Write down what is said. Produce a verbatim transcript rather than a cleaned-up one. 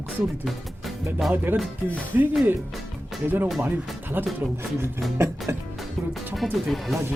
목소리도 나, 나 내가 느끼는 되게 예전하고 많이 달라졌더라고, 목소리도. 그리고 창법도 되게 달라지고.